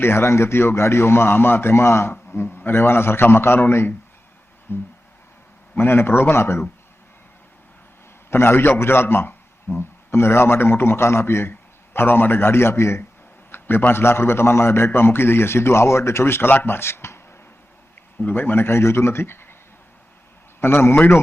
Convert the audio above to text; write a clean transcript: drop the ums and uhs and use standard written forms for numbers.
હેરાનગતિઓ, ગાડીઓમાં, આમાં તેમાં, રહેવાના સરખા મકાનો નહીં. મને એને પ્રલોભન આપેલું, તમે આવી જાઓ ગુજરાતમાં, તમને રહેવા માટે મોટું મકાન આપીએ, ફરવા માટે ગાડી આપીએ, 2-5 લાખ રૂપિયા તમારા નામે બેંકમાં મૂકી દઈએ, સીધું આવો એટલે 24 કલાકમાં જ. ભાઈ, મને કંઈ જોઈતું નથી. અને મુંબઈનો.